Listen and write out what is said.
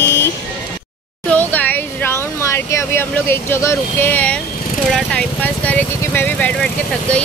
तो guys round मार के अभी हम लोग एक जगह रुके हैं, थोड़ा टाइम पास करें क्योंकि मैं भी बैठ बैठ के थक गई।